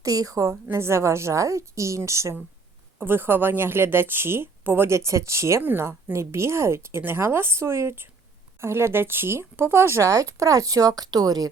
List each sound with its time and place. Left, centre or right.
0.0 s speech: right
0.7 s a woman's voice: right
3.0 s a woman's voice: right
10.1 s speech: right